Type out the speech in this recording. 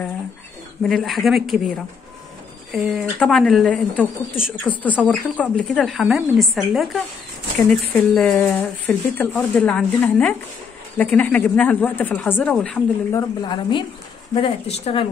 من الاحجام الكبيرة. طبعا انتوا كنت صورت لكم قبل كده الحمام من السلاكه، كانت في البيت الأرض اللي عندنا هناك، لكن إحنا جبناها دلوقتي في الحظيرة والحمد لله رب العالمين بدات تشتغل.